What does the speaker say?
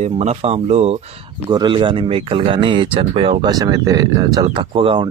మన ఫామ్లో గొర్రెలు కానీ మేకలు కానీ చనిపోయే అవకాశం అయితే చాలా తక్కువగా ఉంటుంది.